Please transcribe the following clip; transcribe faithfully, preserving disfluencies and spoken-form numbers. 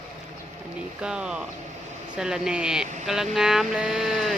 อันนี้ก็ สะระแหน่กำลังงามเลย